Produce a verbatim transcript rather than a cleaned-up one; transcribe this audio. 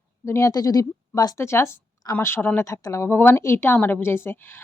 দুনিয়াতে যদি বাঁচতে চাস, আমার স্মরণে থাকতে লাগবে। ভগবান এইটা আমারে বুঝাইছে।